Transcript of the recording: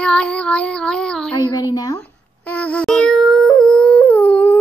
Are you ready now?